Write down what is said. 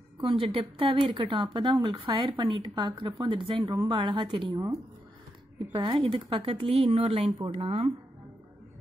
கொஞ்சம் டெப்த்தாகவே இருக்கட்டும், அப்போ தான் உங்களுக்கு ஃபயர் பண்ணிட்டு பார்க்குறப்போ அந்த டிசைன் ரொம்ப அழகாக தெரியும். இப்போ இதுக்கு பக்கத்துலேயே இன்னொரு லைன் போடலாம்.